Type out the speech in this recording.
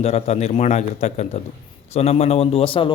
ರಥ ನಿರ್ಮಾಣ ಆಗಿರ್ತಕ್ಕಂಥದ್ದು. ಸೊ ನಮ್ಮನ್ನು ಒಂದು ಹೊಸ.